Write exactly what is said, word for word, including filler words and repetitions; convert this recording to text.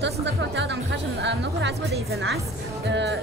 To sam zapravo htela da vam kažem, mnogo razvoda iza nas.